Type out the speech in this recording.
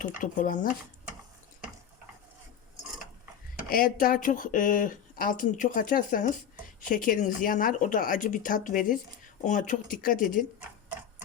Top top olanlar. Eğer daha çok altını çok açarsanız şekeriniz yanar. O da acı bir tat verir. Ona çok dikkat edin.